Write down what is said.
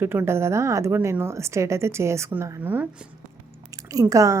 ఇటు ఉంటుంది కదా, అది కూడా నేను స్ట్రైట్ అయితే చేసుకున్నాను. ఇంకా.